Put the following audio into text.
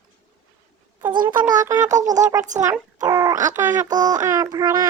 তো যেহেতু আমি একা হাতে ভিডিও করছিলাম, তো একা হাতে ভরা।